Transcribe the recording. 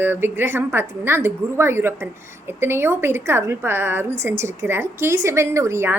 விக்கிரகம் பார்த்தீங்கன்னா அந்த குருவாயூரப்பன் எத்தனையோ பேருக்கு அருள் செஞ்சிருக்கிறார். கேசவன் ஒரு யானை.